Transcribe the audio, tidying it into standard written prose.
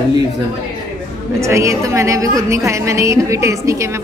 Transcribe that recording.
Leaves हैं। अच्छा, ये तो मैंने अभी खुद नहीं खाया, मैंने ये कभी टेस्ट नहीं किया। मैं।